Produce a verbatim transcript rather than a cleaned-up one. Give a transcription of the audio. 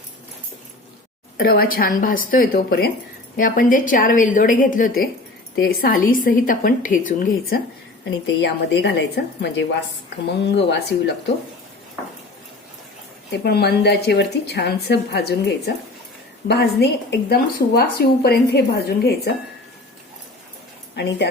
रवा छान भाजतोय तोपर्यंत हे आपण जे चार वेलदोडे घेतले होते ते सालीसहित आपण ठेचून घ्यायचं आणि ते यामध्ये घालायचं, म्हणजे वास खमंग वास येऊ लागतो. ते पण मंद आचेवरती छानसं भाजून घ्यायचं. भाजणी एकदम सुवास येऊपर्यंत हे भाजून घ्यायचं आणि त्या.